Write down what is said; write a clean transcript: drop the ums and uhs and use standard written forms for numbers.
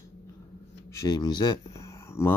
Şeyimize.